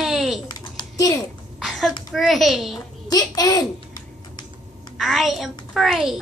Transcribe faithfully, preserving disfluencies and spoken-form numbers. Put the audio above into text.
Get in. I'm free. Get in. I am free.